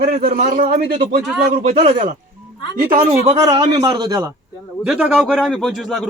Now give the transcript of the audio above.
जर मारलं, आम्ही देतो 25 लाख रुपये. चला, त्याला इथं आणून उभा करा, आम्ही मारतो त्याला. देतो गावकरी आम्ही 25 लाख.